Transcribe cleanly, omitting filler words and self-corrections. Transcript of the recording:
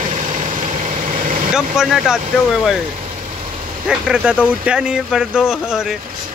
Dumper ने हटाते हुए भाई, ट्रैक्टर था तो उठा नहीं पर दो और।